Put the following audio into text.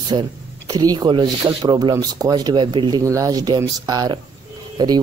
Three ecological problems caused by building large dams are.